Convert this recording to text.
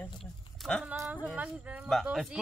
¿Cómo no vamos a más si tenemos dos hijos?